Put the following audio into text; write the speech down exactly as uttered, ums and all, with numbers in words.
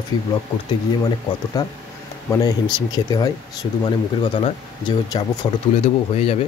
Blog করতে গিয়ে মানে কতটা মানে হিমশিম খেতে হয়, শুধু মানে মুখের কথা না যে যাবো ফটো তুলে দেবো হয়ে যাবে।